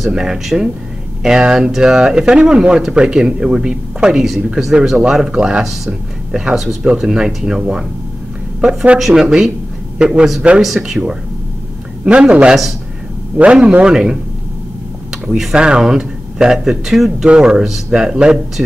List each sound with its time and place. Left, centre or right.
0.0 s speech: centre
6.5 s a man's voice: centre
15.2 s speech: centre